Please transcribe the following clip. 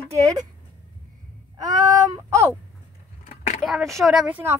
Did. Oh, I haven't showed everything off.